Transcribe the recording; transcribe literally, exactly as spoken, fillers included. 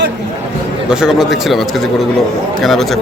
দর্শক, আমরা দেখছিলাম আজকে যে গরুগুলো কেনা বেচা।